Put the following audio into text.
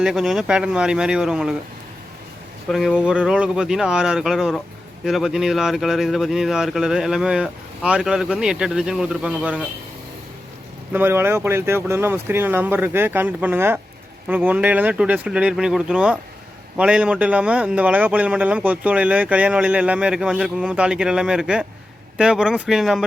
இதுலேயே கொஞ்சம் கொஞ்சம் பேட்டர்ன் மாறி மாறி வரும் உங்களுக்கு. பாருங்க, ஒவ்வொரு ரோலுக்கு பார்த்தீங்கன்னா ஆறு ஆறு கலர் வரும். இதில் பார்த்தீங்கன்னா இதில் ஆறு கலர், இதில் பார்த்தீங்கன்னா இது ஆறு கலர், எல்லாமே ஆறு கலருக்கு வந்து எட்டு எட்டு டிசைன் கொடுத்துருப்பாங்க பாருங்கள். இந்த மாதிரி வளைகாப்பு வளையல் தேவைப்படுதுன்னா நம்ம ஸ்க்ரீனில் நம்பர் இருக்குது, கான்டாக்ட் பண்ணுங்கள். உங்களுக்கு ஒன் டேலேருந்து 2 டேஸ்க்கு டெலிவரி பண்ணி கொடுத்துருவோம். வளையல் மட்டும் இல்லாமல், இந்த வளகாப்பு வளையல் மட்டும் இல்லாமல் கொத்து வளையல், கல்யாண வளையல் எல்லாமே இருக்குது. மஞ்சள் குங்குமம், தாளிக்கிற எல்லாமே இருக்குது. தேவைப்படுறவங்க ஸ்க்ரீன் நம்பர்.